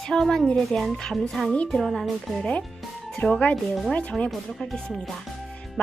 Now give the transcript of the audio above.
체험한 일에 대한 감상이 드러나는 글에 들어갈 내용을 정해보도록 하겠습니다.